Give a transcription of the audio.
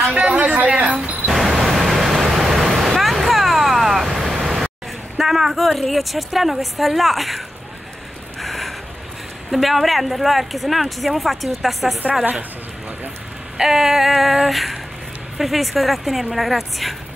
Splendido treno. Bangkok! Dai, ma corri che c'è il treno che sta là. Dobbiamo prenderlo, perché sennò non ci siamo fatti tutta sta strada. Preferisco trattenermela, grazie.